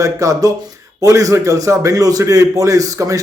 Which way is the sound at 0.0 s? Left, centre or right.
Right.